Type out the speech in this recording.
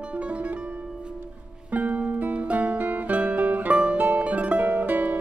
(no speech)